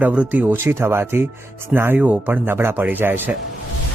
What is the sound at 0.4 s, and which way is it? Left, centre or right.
Speech, right.